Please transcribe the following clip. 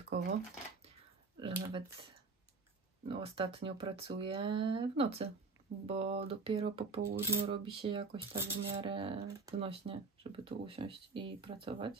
Że nawet no, ostatnio pracuję w nocy, bo dopiero po południu robi się jakoś tak w miarę znośnie, żeby tu usiąść i pracować.